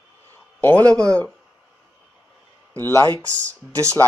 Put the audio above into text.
All our likes, dislikes.